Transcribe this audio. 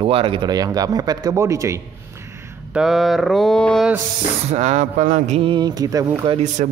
Luar gitu loh ya, nggak mepet ke body cuy. Terus apalagi kita buka di.